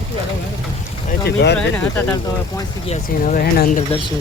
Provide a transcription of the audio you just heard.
તો મિત્રો એને હતા તો હવે પહોંચી ગયા છે હવે એને અંદર દર્શન.